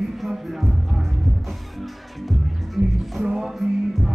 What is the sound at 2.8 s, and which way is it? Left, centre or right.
Music, right.